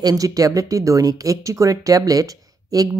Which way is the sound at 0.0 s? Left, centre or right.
Right.